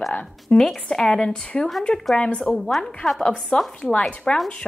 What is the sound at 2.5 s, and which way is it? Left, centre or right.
Speech, centre.